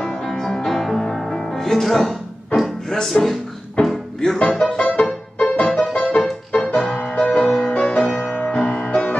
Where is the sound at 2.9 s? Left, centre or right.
Centre.